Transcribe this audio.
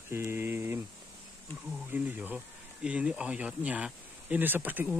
Aduh, ini yo, ini oyotnya. Ini seperti.